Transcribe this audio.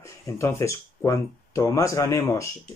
Entonces, cuanto más ganemos